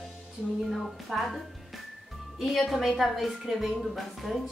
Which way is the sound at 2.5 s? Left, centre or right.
Centre.